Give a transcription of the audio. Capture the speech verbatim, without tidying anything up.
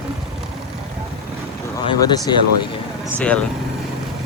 અહીં બધે સેલ હોય છે, સેલ.